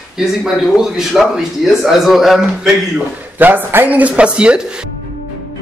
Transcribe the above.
Hier sieht man die Hose, wie schlabberig die ist. Also, Baggy Look. Da ist einiges passiert.